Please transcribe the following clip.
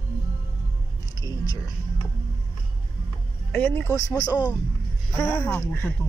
Cager. Ayan yung Cosmos, oh. Ala, makusan.